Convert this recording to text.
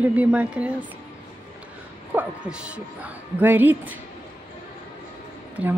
Любимое кресло. Как красиво. Горит. Прямо.